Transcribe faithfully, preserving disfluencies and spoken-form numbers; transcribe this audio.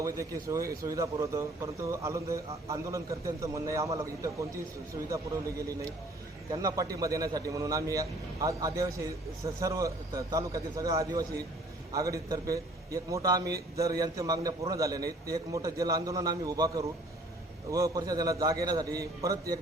वैद्यकीय सुवि सुविधा पुरवतो, परंतु आलोन आंदोलनकर्त्यांचं म्हणणं आहे, आम्हाला इथं कोणतीही सु- सुविधा पुरवली गेली नाही. त्यांना पाठिंबा देण्यासाठी म्हणून आम्ही आज आदिवासी स- सर्व त- तालुक्यातील सगळ्या आदिवासी आघाडीतर्फे एक मोठा आम्ही जर यांच्या मागण्या पूर्ण झाल्या नाहीत तर एक मोठं जन आंदोलन आम्ही उभा करू व प्रशासनाला जाग येण्यासाठी परत एक.